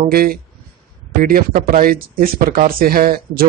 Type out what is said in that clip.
होंगे। पीडीएफ का प्राइस इस प्रकार से है, जो।